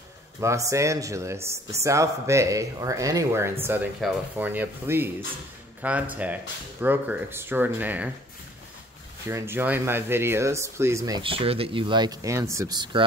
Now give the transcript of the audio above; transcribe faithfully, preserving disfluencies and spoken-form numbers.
Los Angeles, the South Bay, or anywhere in Southern California, please contact Broker Extraordinaire. If you're enjoying my videos, please make sure that you like and subscribe.